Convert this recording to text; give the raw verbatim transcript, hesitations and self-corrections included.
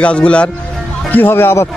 গাছগুলার কীভাবে আবার।